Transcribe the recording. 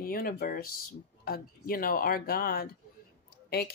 Universe, you know, our God, aka.